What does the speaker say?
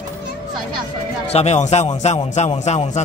甩一下，甩一下。上面往上，往上，往上，往上，往上。